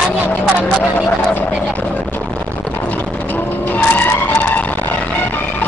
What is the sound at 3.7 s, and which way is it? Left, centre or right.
Vehicle, left.